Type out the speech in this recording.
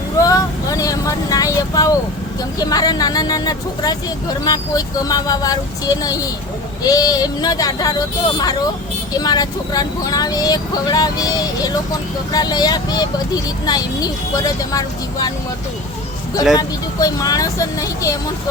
પૂરો અને અમને ન્યાય અપાવો, કેમ કે મારા નાના નાના છોકરા છે, ઘરમાં કોઈ કમાવા વાળું છે નહીં. એ એમનો જ આધાર હતો મારો કે મારા છોકરાને ભણાવે, ખવડાવે, એ લોકોને કપડાં લઈ આપે, બધી રીતના એમની ઉપર જ અમારું જીવવાનું હતું. ઘરમાં બીજું કોઈ માણસ જ નહીં કે એમને.